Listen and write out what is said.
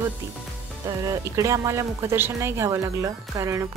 होती. तर इकडे आम्हाला मुखदर्शन नाही घ्यावं लागलं, कारण.